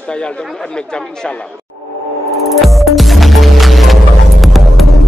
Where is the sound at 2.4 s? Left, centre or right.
Centre.